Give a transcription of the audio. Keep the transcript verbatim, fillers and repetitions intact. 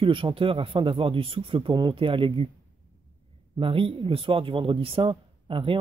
Le chanteur afin d'avoir du souffle pour monter à l'aigu. Marie, le soir du Vendredi saint, a.